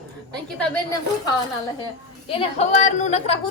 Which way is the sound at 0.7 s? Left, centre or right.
Centre.